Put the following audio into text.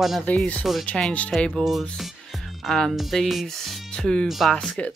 One of these sort of change tables, these two baskets.